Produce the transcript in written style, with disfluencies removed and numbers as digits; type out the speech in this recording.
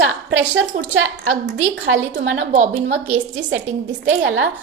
Pressure फूटच्या अगदी खाली तुम्हाला बॉबिन व केसची सेटिंग दिसते, याला.